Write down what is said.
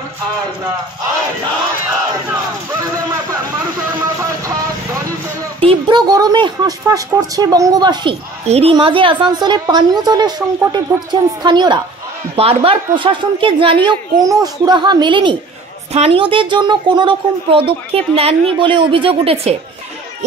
তীব্র গরমে হাঁসফাঁস করছে বঙ্গবাসী। এরই মাঝে আসানসোলে পানীয় জলের সংকটে ভুগছেন স্থানীয়রা। বারবার প্রশাসনকে জানিয়েও কোনো সুরাহা মেলেনি। স্থানীয়দের জন্য কোনো রকম পদক্ষেপ নেননি বলে অভিযোগ উঠেছে।